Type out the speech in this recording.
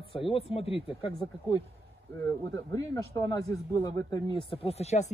И вот смотрите, как за какое вот время, что она здесь была в этом месте. Просто сейчас.